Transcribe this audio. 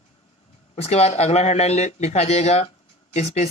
उसके बाद अगला हेडलाइन लिखा जाएगा।